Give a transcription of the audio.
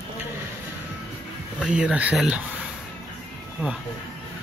और ये रहा सेल, वाह।